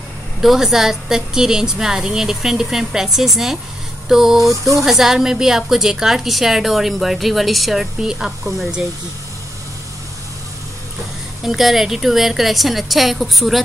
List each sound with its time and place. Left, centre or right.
0.4 s a woman's voice: centre
11.4 s a woman's voice: centre